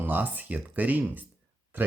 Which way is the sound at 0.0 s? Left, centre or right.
Right.